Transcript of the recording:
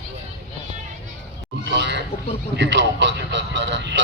इथं उपस्थित असणाऱ्या.